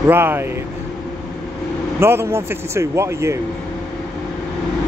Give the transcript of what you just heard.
Right. Northern 152, what are you?